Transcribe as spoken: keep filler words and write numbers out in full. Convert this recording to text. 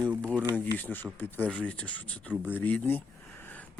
Обгорнений дійсно, що підтверджується, що це труби рідні.